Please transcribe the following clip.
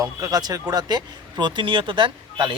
লঙ্কা গাছের গোড়াতে প্রতিনিয়ত দেন, তাহলে।